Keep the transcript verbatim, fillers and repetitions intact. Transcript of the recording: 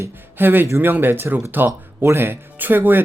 해외 유명 매체로부터 올해 최고의